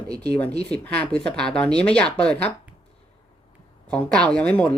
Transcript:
อีกทีวันที่ 15 พฤษภาตอนนี้ไม่อยากเปิดครับ ของเก่ายังไม่หมด